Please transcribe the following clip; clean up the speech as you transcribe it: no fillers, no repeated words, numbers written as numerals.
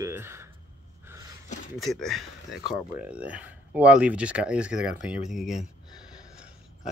Good. Let me take that cardboard out of there. Well, I'll leave it just because I gotta paint everything again.